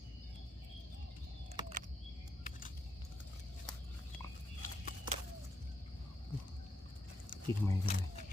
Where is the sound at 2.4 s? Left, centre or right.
Left.